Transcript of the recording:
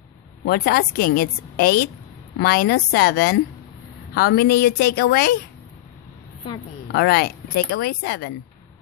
What's asking? It's 8 minus 7. How many you take away? 7. All right, take away 7.